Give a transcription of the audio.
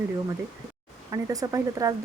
व्हिडिओमध्ये. आणि तसं पाहिलं तर आज.